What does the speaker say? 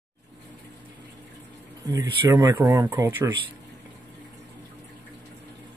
And you can see our microworm cultures.